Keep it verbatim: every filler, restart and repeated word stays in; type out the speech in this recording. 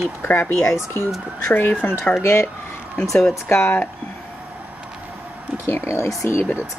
Crappy ice cube tray from Target, and so it's got, you can't really see, but it's